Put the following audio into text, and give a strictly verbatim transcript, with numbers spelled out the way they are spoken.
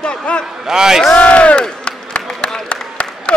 Nice. Hey!